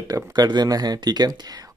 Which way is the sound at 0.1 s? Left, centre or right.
Right.